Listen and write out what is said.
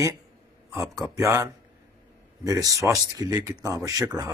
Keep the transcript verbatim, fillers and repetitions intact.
आपका प्यार मेरे स्वास्थ्य के लिए कितना आवश्यक रहा।